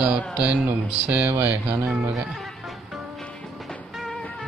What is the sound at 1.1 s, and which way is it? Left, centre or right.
Speech, right.